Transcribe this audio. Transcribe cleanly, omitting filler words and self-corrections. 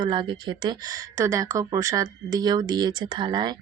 লাগে খেতে। তো দেখো প্রসাদ দিয়েও দিয়েছে থালায়।